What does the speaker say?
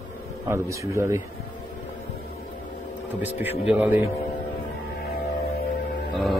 Ale to by spíš udělali.